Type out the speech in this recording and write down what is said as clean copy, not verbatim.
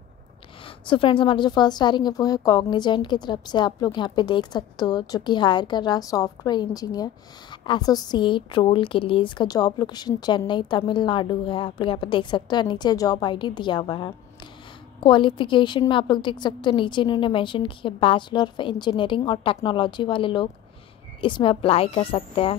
So friends, हमारा जो first hiring है वो है कॉग्निजेंट की तरफ से। आप लोग यहाँ पे देख सकते हो, जो कि हायर कर रहा है software engineer associate role के लिए। इसका जॉब लोकेशन चेन्नई तमिलनाडु है। आप लोग यहाँ पे देख सकते हो, नीचे जॉब आईडी दिया हुआ है। क्वालिफिकेशन में आप लोग देख सकते हो, नीचे इन्होंने मेंशन किया है bachelor of engineering और टेक्नोलॉजी वाले लोग इसमें अप्लाई कर सकते हैं।